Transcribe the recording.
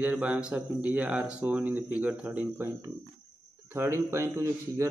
Biomes of India are shown in the figure 13.2। 13.2 जो figure.